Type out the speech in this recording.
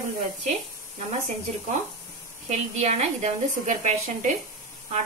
வச்சு நம்ம செஞ்சுருக்கோம். ஹெல்த்தியான இதை வந்து சுகர் பேஷண்ட்டு,